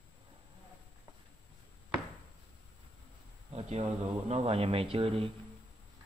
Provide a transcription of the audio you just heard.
Thôi chiều rủ nó vào nhà mẹ chơi đi.